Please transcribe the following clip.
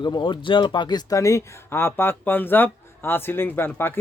Original Pakistani Pak Punjab ceiling fan.